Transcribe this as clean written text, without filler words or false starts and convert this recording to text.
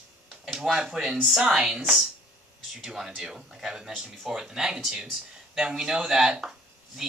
If you want to put in signs, which you do want to do, like I was mentioning before with the magnitudes, then we know that the